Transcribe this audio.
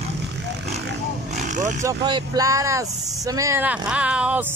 Butchocoy Planas, Samena House.